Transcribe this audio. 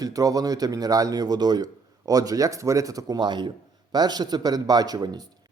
Фільтрованою та мінеральною водою. Отже, як створити таку магію? Перше – це передбачуваність.